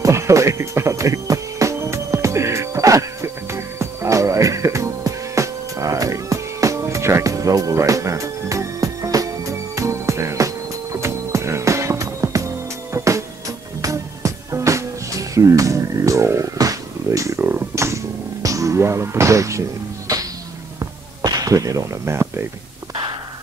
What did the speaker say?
All right. All right. This track is over right now. Damn. Damn. See you later. Ryland Productions. Putting it on the map, baby.